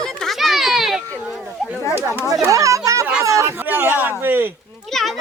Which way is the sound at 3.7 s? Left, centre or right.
Right.